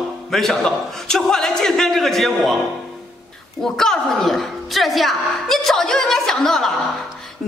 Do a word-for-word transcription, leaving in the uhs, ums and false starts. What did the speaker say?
没想到却换来今天这个结果。我告诉你，这些你早就应该想到了。